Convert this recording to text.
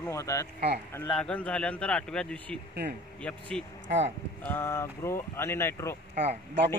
होत आहेत. आणि लागण झाल्यानंतर 8व्या दिवशी FC grow आणि नायट्रो. दाखवून.